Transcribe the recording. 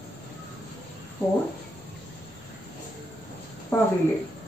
4 pavilion.